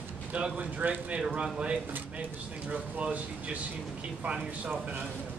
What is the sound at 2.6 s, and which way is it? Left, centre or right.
Speech, right.